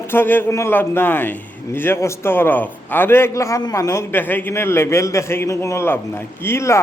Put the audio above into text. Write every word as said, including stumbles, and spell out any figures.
ঠগে কোনো লাভ নাই, নিজে কষ্ট কৰক। আৰু এগিলাখান মানুহক দেখাই কিনে, লেবেল দেখাই কিনে কোনো লাভ নাই। কি লাভ?